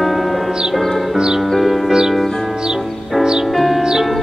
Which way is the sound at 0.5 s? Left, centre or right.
Centre.